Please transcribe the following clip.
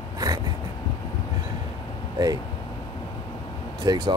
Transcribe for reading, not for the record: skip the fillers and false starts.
Hey, takes all.